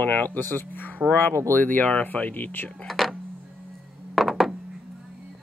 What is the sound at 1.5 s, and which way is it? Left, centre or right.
Speech, left.